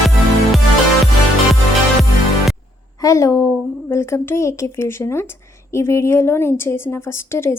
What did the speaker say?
Hello, welcome to AK Fusion Arts. ఈ వీడియోలో నేను చేసిన ఫస్ట్